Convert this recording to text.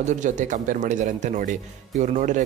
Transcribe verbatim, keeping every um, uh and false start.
ಅದ್ರ ಜೊತೆ ಕಂಪೇರ್ ಮಾಡಿದ್ದಾರೆ ಅಂತ ನೋಡಿ. ಇವ್ರು ನೋಡಿದ್ರೆ.